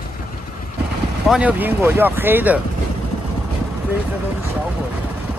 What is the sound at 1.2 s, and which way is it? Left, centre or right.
Speech, centre.